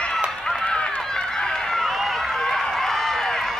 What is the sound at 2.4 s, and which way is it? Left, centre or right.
Run, centre.